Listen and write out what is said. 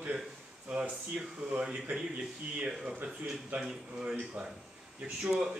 Всіх лікарів, які працюють в даній лікарні. Якщо